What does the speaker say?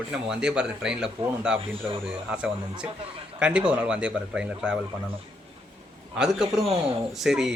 நம்ம வந்தே பாரத் ட்ரெயினில் போகணுண்டா அப்படின்ற ஒரு ஆசை வந்துருந்துச்சு. கண்டிப்பாக ஒரு நாள் வந்தே பாரத் ட்ரெயினில் ட்ராவல் பண்ணணும். அதுக்கப்புறம் சரி.